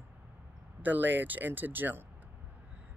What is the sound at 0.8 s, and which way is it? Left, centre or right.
Speech, right.